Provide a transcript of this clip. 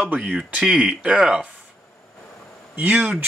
WTF. You